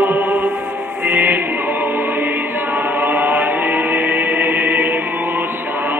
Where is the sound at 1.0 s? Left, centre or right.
Right.